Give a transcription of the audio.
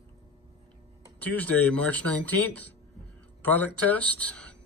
Tuesday, March 19th, product test.